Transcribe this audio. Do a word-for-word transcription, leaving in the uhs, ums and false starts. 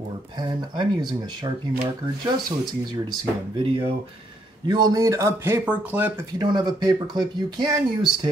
Or pen. I'm using a Sharpie marker just so it's easier to see on video. You will need a paper clip. If you don't have a paper clip, you can use tape.